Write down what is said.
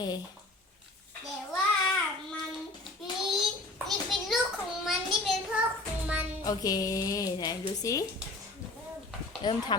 แต่ว่ามันนี่เป็นลูกของมันนี่เป็นพ่อของมัน โอเค ไหนดูซิ เริ่มทำ